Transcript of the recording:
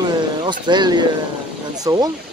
Australia, and so on.